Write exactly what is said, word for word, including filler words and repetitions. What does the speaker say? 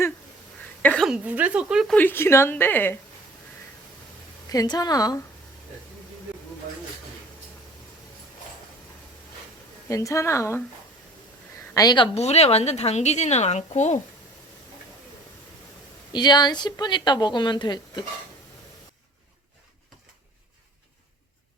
약간 물에서 끓고 있긴 한데 괜찮아. 괜찮아. 아니, 그러니까 물에 완전 담기지는 않고 이제 한 십 분 있다 먹으면 될 듯.